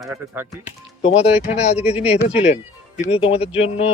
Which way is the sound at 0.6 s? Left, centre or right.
Left.